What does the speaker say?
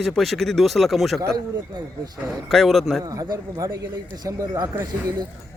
पैसे किती दिवसाला कमवू शकतात? काय उरत नाही पैसे. काय उरत नाही. 1000 रुपये भाडं गेलं इथं, 100 1100 गेले.